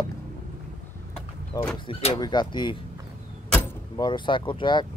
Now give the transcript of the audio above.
Obviously here we got the motorcycle jack.